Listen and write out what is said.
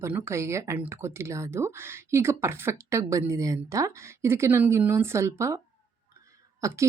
ಕೈಗೆ ಅಂಟ್ಕೋತಿಲ್ಲ ಅದು. ಈಗ ಪರ್ಫೆಕ್ಟಾಗಿ ಬಂದಿದೆ ಅಂತ. ಇದಕ್ಕೆ ನನಗೆ ಇನ್ನೊಂದು ಸ್ವಲ್ಪ ಅಕ್ಕಿ.